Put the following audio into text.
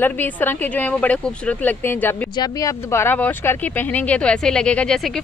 Colour भी इस तरह के जो हैं वो बड़े खूबसूरत लगते हैं। जब भी आप दोबारा वॉश करके पहनेंगे तो ऐसे ही लगेगा जैसे कि।